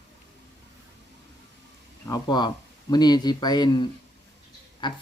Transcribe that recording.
เอาพ่อมื้อนี้สิไป อัด